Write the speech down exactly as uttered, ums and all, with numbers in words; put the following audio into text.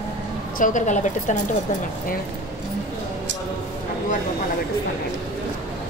చౌకరికి అలా పెట్టిస్తానంటే వద్దన్నాను నేను. అలా పెట్టిస్తాను.